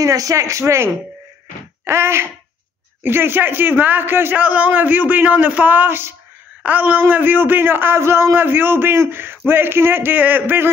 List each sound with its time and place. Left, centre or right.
0.0 s speech: right
1.9 s a man's voice: right